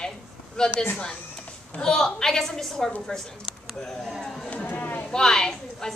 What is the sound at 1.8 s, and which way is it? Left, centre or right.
A woman's voice, centre.